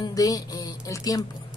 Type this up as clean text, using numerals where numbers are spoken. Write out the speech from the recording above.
De el tiempo.